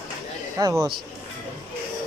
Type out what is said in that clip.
Kaya, boss.